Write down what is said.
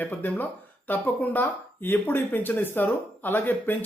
నేపథ్యంలో తప్పకుండా ఎప్పుడు ఈ పింఛను ఇస్తారు, అలాగే పెన్షన్.